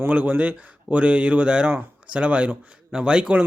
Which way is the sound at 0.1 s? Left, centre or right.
Right.